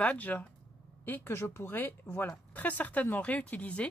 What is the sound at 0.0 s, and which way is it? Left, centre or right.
A woman's voice, left.